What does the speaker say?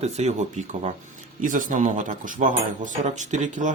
Це його пікова. Із основного також вага його 44 кг.